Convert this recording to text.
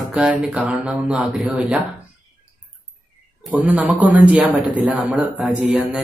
സർക്കാരിന് കാണണമെന്നും ആഗ്രഹമില്ല. ഒന്നും നമുക്കൊന്നും ചെയ്യാൻ പറ്റത്തില്ല. നമ്മൾ ചെയ്യുന്ന.